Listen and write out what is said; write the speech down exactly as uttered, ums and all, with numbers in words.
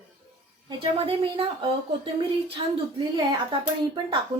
ह्याच्यामध्ये मी ना कोथिंबीर ही छान धुतलेली आहे. आता आपण ही पण टाकून.